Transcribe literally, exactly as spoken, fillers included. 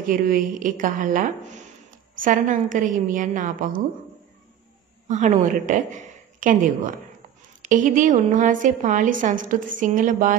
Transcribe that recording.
කෙරුවේ? ඒක අහලා සරණංකර හිමියන් ආපහු මහනුවරට කැඳෙව්වා. එහිදී උන්වහන්සේ පාලි, සංස්කෘත, සිංහල.